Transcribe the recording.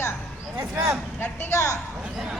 గట్టిగా.